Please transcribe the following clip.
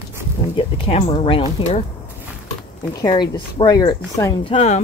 And get the camera around here and carry the sprayer at the same time.